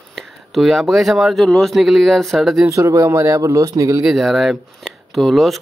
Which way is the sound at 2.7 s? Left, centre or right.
Right.